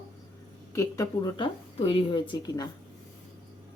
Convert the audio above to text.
কেকটা পুরোটা তৈরি হয়েছে কিনা।